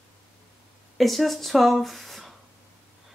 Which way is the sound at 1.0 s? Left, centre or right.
Centre.